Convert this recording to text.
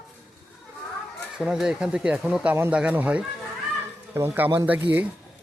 শোনা যায় এখান থেকে এখনও কামান দাগানো হয় এবং কামান দাগিয়ে।